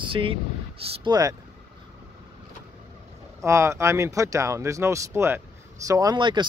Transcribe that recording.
Seat split. I mean put down. There's no split. So unlike a